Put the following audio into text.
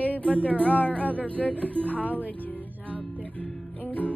But there are other good colleges out there.